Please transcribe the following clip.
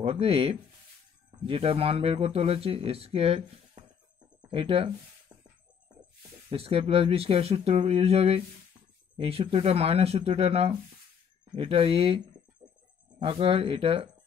অতএব যেটা মান বের করতে বলেছে, স্কোয়ার, এটা square plus B square সূত্র ইউজ হবে। এই সূত্রটা মাইনাস সূত্রটা নাও। এটা এ আকার, এটা।